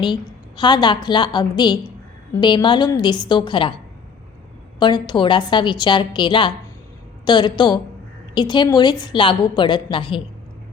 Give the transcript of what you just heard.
हा दाखला अगदी बेमालूम दिसतो खरा, पण थोडासा विचार केला तर तो इथे मुळीच लागू पडत नाही.